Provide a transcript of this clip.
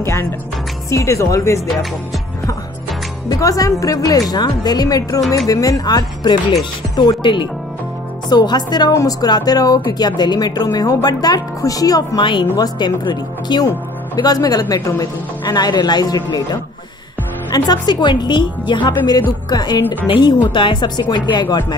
And seat is always there for me because I am privileged ना। Delhi metro में women are privileged totally. So हंसते रहो, मुस्कुराते रहो, क्योंकि आप दिल्ली मेट्रो में हो। But that खुशी of mine was temporary. क्यों? Because मैं गलत मेट्रो में थी and I realized it later. And subsequently यहाँ पे मेरे दुख का एंड नहीं होता है। Subsequently I got.